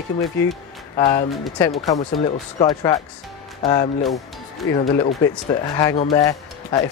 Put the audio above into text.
With you. The tent will come with some little Skytraxx, little, you know, the little bits that hang on there. If